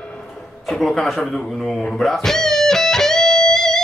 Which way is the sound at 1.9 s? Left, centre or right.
Centre.